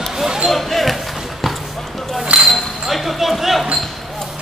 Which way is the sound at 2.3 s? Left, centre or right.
Right.